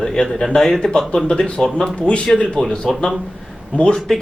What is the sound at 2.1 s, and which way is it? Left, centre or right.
Speech, left.